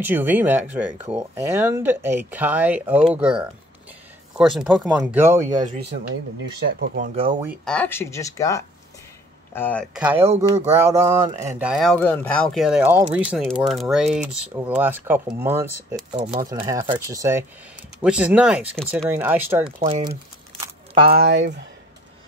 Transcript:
Pikachu VMAX, very cool, and a Kyogre. Of course, in Pokemon Go, you guys recently, the new set Pokemon Go, we actually just got Kyogre, Groudon, and Dialga and Palkia. They all recently were in raids over the last couple months, or month and a half, I should say, which is nice considering I started playing 5,